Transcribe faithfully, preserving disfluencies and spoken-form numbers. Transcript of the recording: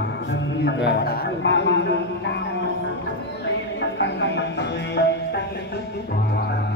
Vâng.